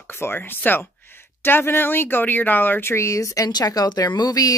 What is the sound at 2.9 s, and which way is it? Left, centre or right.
Speech, left.